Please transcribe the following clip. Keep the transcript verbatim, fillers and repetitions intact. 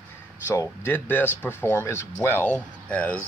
So did this perform as well as